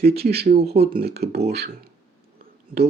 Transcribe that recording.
Святіші угодники Божі, до.